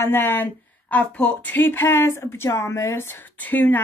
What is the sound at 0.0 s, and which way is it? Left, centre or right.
Speech, left.